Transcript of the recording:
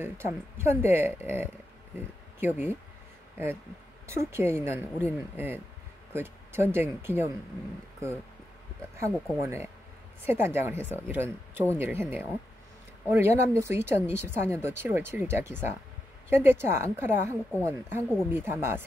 참 현대 기업이 투르키에 있는 우린 그 전쟁 기념 그 한국공원에 새 단장을 해서 이런 좋은 일을 했네요. 오늘 연합뉴스 2024년도 7월 7일자 기사, 현대차 앙카라 한국공원 한국의미 담아.